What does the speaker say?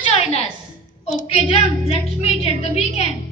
Join us. Okay, Jang, let's meet at the weekend.